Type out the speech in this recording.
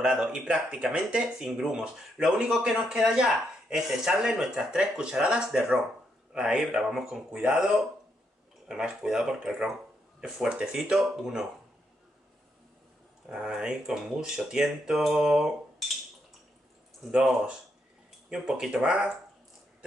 Y prácticamente sin grumos. Lo único que nos queda ya es echarle nuestras 3 cucharadas de ron. Ahí, vamos con cuidado. Además, cuidado porque el ron es fuertecito. 1. Ahí, con mucho tiento. 2. Y un poquito más.